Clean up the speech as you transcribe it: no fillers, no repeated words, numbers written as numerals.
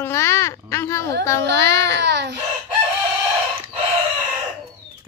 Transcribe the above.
Á, ăn hơn một tuần á.